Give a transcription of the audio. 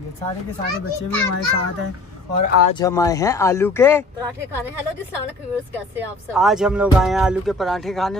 सारे के सारे बच्चे भी हमारे साथ हैं और आज हम आए हैं आलू के पराठे खाने। हेलो जी, अस्सलाम वालेकुम व्यूअर्स, कैसे हैं आप सब? आज हम लोग आए हैं आलू के पराठे खाने।